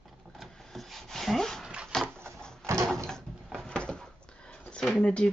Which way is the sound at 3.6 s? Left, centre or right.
Centre.